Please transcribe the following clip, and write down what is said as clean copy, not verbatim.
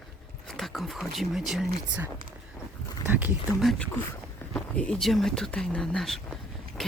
W taką wchodzimy dzielnicę takich domeczków i idziemy tutaj na nasz.